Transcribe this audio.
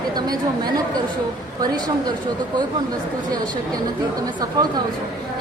કે તમે જો મહેનત કરશો, પરિશ્રમ કરશો તો કોઈ પણ વસ્તુ છે અશક્ય નથી, તમે સફળ થાઓ છો.